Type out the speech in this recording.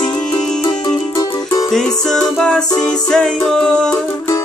Tem samba sim, senhor.